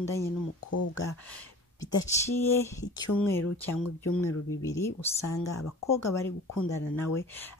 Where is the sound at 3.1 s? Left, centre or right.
Centre.